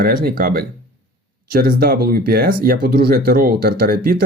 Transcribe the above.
Мережний кабель. Через WPS я подружити роутер та репітер.